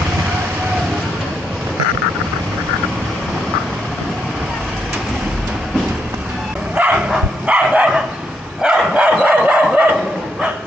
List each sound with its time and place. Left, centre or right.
6.7 s bow-wow: centre
7.4 s dog: centre